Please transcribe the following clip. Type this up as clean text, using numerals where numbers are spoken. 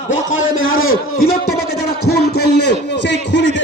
ওয়াকায়ে আরো তিলোত্তমাকে যারা খুন করলো, সেই খুনিদের।